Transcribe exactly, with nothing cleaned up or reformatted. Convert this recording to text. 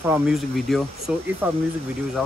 For our music video. So if our music video is out.